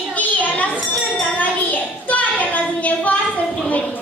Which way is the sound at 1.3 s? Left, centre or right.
Left.